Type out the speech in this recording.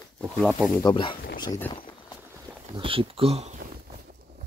Ochlapał mnie, dobra, przejdę na szybko.